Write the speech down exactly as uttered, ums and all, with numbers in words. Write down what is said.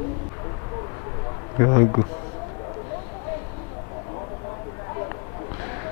Gago.